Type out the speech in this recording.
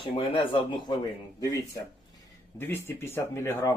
Майонез за одну хвилину. Дивіться, 250 мг.